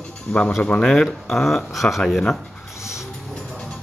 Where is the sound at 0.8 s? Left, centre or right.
Centre.